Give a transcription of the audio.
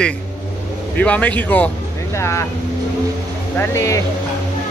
¡Viva México! Venga, dale.